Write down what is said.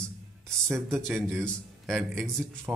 Save the changes and exit from.